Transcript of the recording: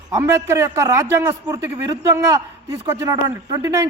అంబేద్కర్ యొక్క రాజ్యాంగ స్ఫూర్తికి విరుద్ధంగా తీసుకొచ్చినటువంటి 29.